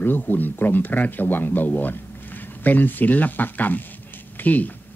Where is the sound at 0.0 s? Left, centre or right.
Left.